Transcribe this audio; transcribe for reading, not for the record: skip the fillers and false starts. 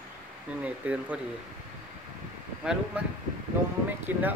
นี่ตื่นพอดี มาลูกมา นมไม่กินแล้ว